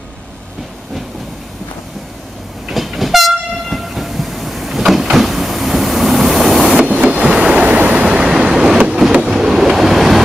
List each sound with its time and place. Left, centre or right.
2.7 s train: centre
7.2 s vehicle: centre
7.5 s train: right
8.1 s train: centre
9.2 s vehicle: centre